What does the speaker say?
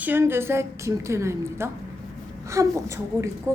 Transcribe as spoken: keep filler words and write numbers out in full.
쉰두 살 김태나입니다. 한복 저고리 입고.